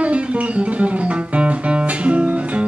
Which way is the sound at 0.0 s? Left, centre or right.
Right.